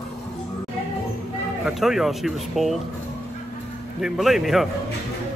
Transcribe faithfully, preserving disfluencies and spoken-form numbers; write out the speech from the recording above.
I told y'all she was spoiled. Didn't believe me, huh?